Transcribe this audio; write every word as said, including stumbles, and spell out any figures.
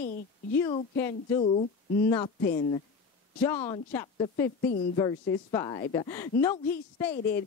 You can do nothing. John chapter fifteen, verses five. Note he stated,